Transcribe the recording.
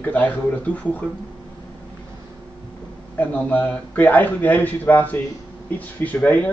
Je kunt eigen woorden toevoegen. En dan kun je eigenlijk de hele situatie iets visueler.